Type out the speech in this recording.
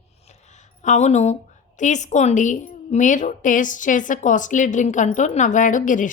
అవును, తీసుకోండి, మీరు టేస్ట్ చేసే కాస్ట్లీ డ్రింక్ అంటూ నవ్వాడు గిరీష్.